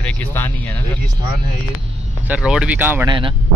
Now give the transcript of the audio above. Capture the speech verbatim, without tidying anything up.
रेगिस्तान ही है ना सर? रेगिस्तान है ये। सर रोड भी कहाँ बना है ना?